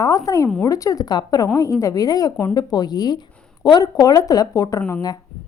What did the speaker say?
பிரார்த்தனையை முடிச்சதுக்கு அப்புறம் இந்த விதையை கொண்டு போய் ஒரு குளத்துல போட்டுறணுங்க.